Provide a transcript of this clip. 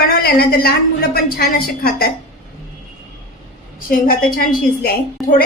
बनवल्या ना तर लहान मुलं पण छान असे खातात. शेंगा तर छान शिजल्या आहे. थोडे.